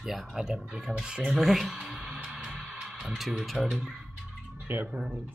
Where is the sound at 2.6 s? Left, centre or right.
Centre.